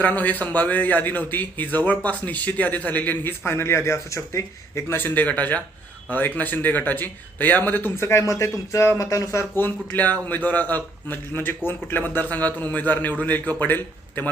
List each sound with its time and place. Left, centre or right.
0.0 s a man's voice: left